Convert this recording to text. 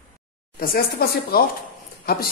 Das erste, was ihr braucht, habe ich